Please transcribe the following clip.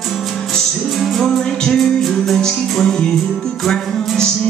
Sooner or later, your legs give way, you hit the ground.